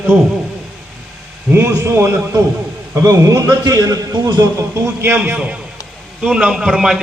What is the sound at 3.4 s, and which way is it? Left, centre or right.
A man's voice, right.